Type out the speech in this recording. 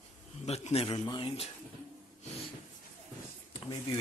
But never mind. Maybe.